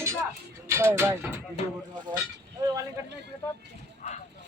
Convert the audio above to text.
ভাই ভাই।